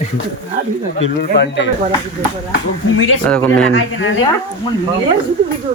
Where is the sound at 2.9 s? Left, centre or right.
Left.